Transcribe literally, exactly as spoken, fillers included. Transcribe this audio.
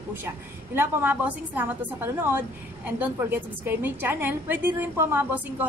Po siya. Yun lang po mga bossing, salamat po sa panonood. And don't forget to subscribe my channel. Pwede rin po mga bossing ko.